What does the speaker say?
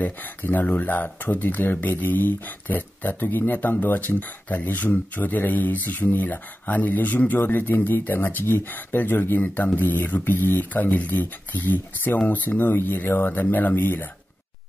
དེ་ནང་ལུ་ལཱ་འཕྲོ་མཐུད་དེ་ར་འབད་དེ་ཡོད། ཏེ་ད་ལྟོ་གི་གནས་སྟངས་འབད་བ་ཅིན་ད་ལེགས་ཤོམ་འགྱོ་སྟེ་ར་ཡོད་ཟེར་ཞུ་ནི་ལགས། ཨ་ནི་ལེགས་ཤོམ་འགྱོ་ལས་བརྟེན་ཏེ་ད་ང་བཅས་ཀྱི་དཔལ་འབྱོར་གྱི་གནས་སྟངས་འདི་རུ་པི་གི་དཀའ་ངལ་འདི་དེ་གིས་སེལ་འོང་ཟེར་མནོ་བའི་གི་རེ་བ་དང་སྨོན་ལམ་ཡོད་ལགས།